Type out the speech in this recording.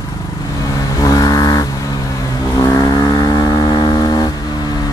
(no speech)